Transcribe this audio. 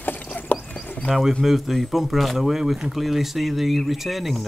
Now we've moved the bumper out of the way, we can clearly see the retaining